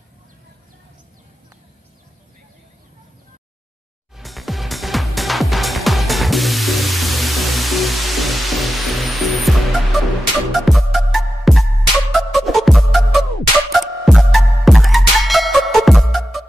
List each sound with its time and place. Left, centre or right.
4.2 s music: centre